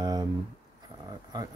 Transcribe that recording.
I